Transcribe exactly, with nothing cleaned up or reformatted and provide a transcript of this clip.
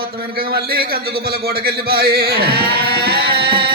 వెనక మళ్ళీ కంచు గుబ్బల కోటకెళ్ళిపోయి.